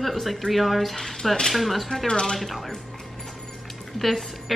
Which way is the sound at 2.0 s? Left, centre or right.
Left.